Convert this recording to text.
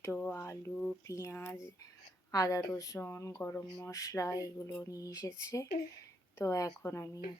আলু, পেঁয়াজ, আদা রসুন, গরম মশলা এগুলো নিয়ে এসেছে। তো এখন আমি।